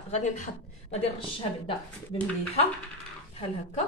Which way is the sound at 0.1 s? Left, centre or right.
Left.